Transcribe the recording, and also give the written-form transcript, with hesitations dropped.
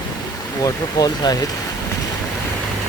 Waterfalls आहेत.